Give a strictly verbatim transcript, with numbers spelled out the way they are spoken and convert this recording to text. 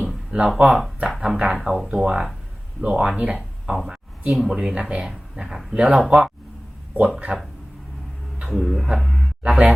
เราก็จะทำการเอาตัว โรลออนนี่แหละออกมาจิ้มบริเวณรักแร้นะครับ แล้วเราก็ กดครับ ถูครับรักแร้